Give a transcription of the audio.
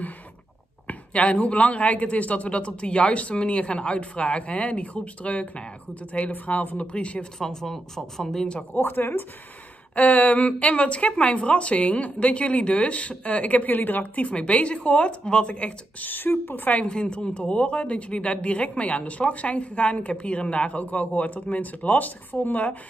Ja, en hoe belangrijk het is dat we dat op de juiste manier gaan uitvragen. Hè? Die groepsdruk, nou ja, goed, het hele verhaal van de pre-shift van dinsdagochtend. En wat schept mijn verrassing, dat jullie dus, ik heb jullie er actief mee bezig gehoord, wat ik echt super fijn vind om te horen, dat jullie daar direct mee aan de slag zijn gegaan. Ik heb hier en daar ook wel gehoord dat mensen het lastig vonden.